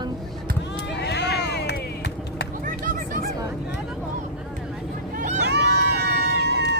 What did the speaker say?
Nice spot.